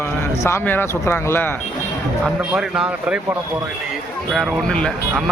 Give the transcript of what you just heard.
சாமியாராக சுற்றுறாங்கல்ல, அந்த மாதிரி நாங்கள் ட்ரை பண்ண போகிறோம் இன்றைக்கி. வேறு ஒன்றும் இல்லை. அண்ணா.